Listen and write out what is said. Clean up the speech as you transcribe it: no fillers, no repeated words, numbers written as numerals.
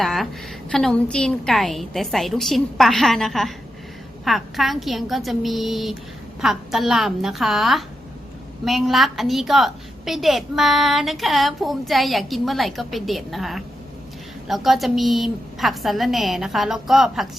ขนมจีนไก่แต่ใส่ลูกชิ้นปลานะคะ ผักข้างเคียงก็จะมีผักกะหล่ำนะคะ แมงลักอันนี้ก็ไปเด็ดมานะคะ ภูมิใจอยากกินเมื่อไหร่ก็ไปเด็ดนะคะ แล้วก็จะมีผักสะระแหน่นะคะ แล้วก็ผัก